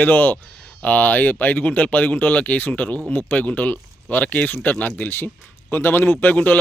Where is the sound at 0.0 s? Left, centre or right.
Left.